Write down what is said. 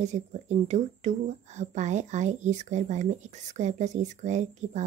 Is equal into 2 pi I e square by में x square plus e square की power.